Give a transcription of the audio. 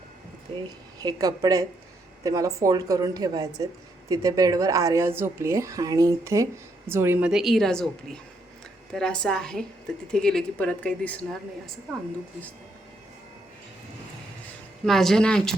ते हे कपडे आहेत, ते मला फोल्ड करून ठेवायचे आहेत. तिथे बेडवर आर्या झोपली आहे आणि इथे झोळीमध्ये इरा झोपली. तर असं आहे. तर तिथे गेले की परत काही दिसणार नाही. असं का अंधुक दिसतं माझ्या ना ॲक्च्युली.